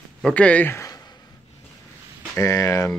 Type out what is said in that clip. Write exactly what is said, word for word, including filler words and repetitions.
Okay. And